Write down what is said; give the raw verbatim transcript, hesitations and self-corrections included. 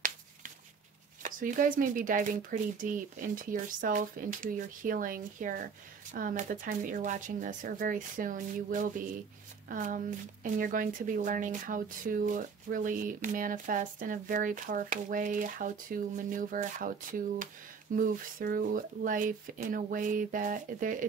So you guys may be diving pretty deep into yourself, into your healing here um, at the time that you're watching this, or very soon you will be. Um, and you're going to be learning how to really manifest in a very powerful way, how to maneuver, how to move through life in a way that there,